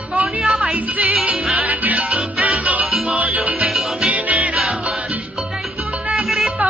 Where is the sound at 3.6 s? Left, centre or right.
Centre.